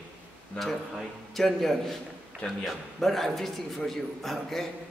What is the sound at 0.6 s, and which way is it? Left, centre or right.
A man's voice, centre.